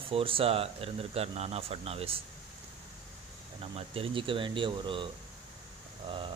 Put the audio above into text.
ஃபோர்ஸாக இருந்திருக்கார் நானா ஃபட்னாவிஸ். நம்ம தெரிஞ்சிக்க வேண்டிய ஒரு.